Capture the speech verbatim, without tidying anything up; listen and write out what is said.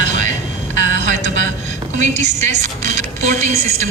হয়, হয়তো বা community desk reporting system.